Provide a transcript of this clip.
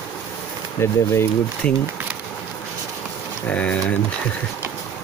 That's a very good thing. And.